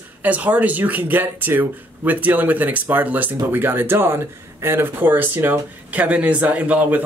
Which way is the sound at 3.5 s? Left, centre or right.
Right.